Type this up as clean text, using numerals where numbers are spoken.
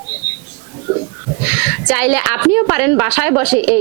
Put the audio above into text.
চাইলে আপনিও পারেন বাসায় বসে এই